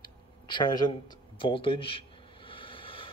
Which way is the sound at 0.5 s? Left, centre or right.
Centre.